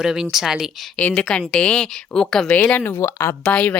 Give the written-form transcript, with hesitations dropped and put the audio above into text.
గౌరవించాలి. ఎందుకంటే ఒకవేళ నువ్వు అబ్బాయి.